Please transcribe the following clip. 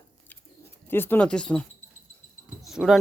తీస్తున్నా చూడండి.